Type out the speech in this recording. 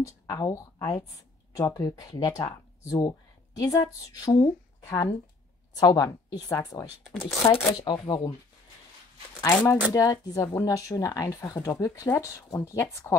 Auch als Doppelkletter. So, dieser Schuh kann zaubern. Ich sag's euch. Und ich zeige euch auch, warum. Einmal wieder dieser wunderschöne, einfache Doppelklett. Und jetzt kommt